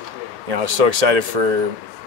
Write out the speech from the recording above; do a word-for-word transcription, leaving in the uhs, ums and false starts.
You know, I was so excited for.